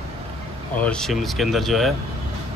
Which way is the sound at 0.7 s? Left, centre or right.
Centre.